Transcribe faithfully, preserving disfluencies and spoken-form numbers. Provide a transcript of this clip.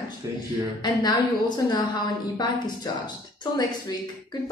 Thank you. And now you also know how an e-bike is charged. Till next week. Goodbye.